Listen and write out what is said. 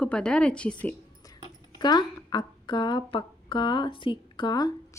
ಪದ ರಚಿಸಿ. ಕ, ಅಕ್ಕ, ಪಕ್ಕ, ಸಿಕ್ಕ.